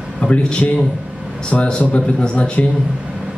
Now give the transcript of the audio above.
Облегчение, свое особое предназначение.